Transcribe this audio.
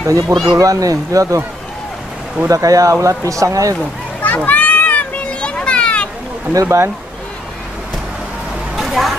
Udah nyebur duluan nih, lihat tuh. Udah kayak ulat pisang aja tuh. Papa, ambilin ban. Ambil ban.